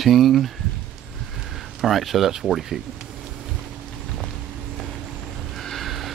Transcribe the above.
All right, so that's 40 feet.